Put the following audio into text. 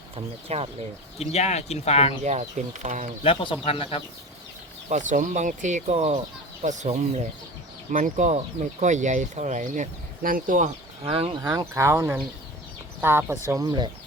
ธรรมชาติเลย กินหญ้ากินฟาง กินหญ้ากินฟาง แล้วผสมพันธุ์นะครับ ผสมบางทีก็ผสมเลย มันก็ไม่ค่อยใหญ่เท่าไหร่เนี่ย นั่นตัวหางขาวนั่นตาผสมเลย